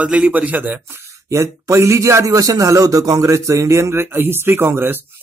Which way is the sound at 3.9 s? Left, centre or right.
Right.